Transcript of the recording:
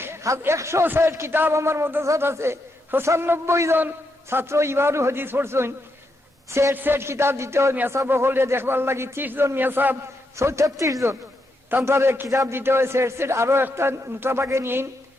100 set কিতাব আমার মাদ্রাসাত আছে, 95 জন ছাত্র ইবারও হাদিস পড়ছইন। সেট সেট কিতাব দিতে অয় মেসাব অকলরে দেখবার লাগি, 30 জন মেসাব, 33 জন। তানতারে কিতাব দিতে অয় সেট সেট, আরো একটা মোটা ভাগে নিয়ে।